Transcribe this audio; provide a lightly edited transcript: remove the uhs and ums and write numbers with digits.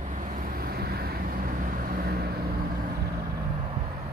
(no speech)